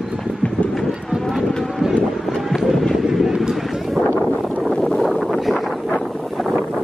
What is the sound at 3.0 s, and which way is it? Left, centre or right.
Vehicle, centre.